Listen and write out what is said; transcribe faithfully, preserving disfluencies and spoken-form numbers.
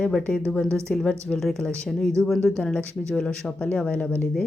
But ಇದು ಬಂದು silver jewellery collection. ಇದು ಬಂದು ಧನಲಕ್ಷ್ಮಿ ಜ್ಯುವೆಲರ್ ಶಾಪಲ್ಲಿ ಅವೈಲಬಲ್ ಇದೆ.